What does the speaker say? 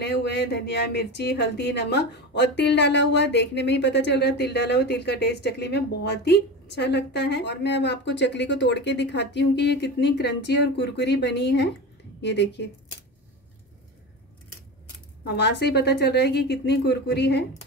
हुए हैं, धनिया, मिर्ची, हल्दी, नमक और तिल डाला हुआ है। देखने में ही पता चल रहा है तिल डाला हुआ, तिल का टेस्ट चकली में बहुत ही अच्छा लगता है। और मैं अब आपको चकली को तोड़ के दिखाती हूँ कि ये कितनी क्रंची और कुरकुरी बनी है। ये देखिए, आवाज़ से ही पता चल रहा है कि कितनी कुरकुरी है।